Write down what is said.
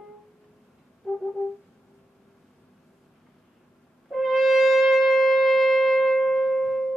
(no speech)